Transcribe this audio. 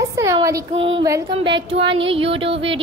Assalamu alaikum, welcome back to our new YouTube video.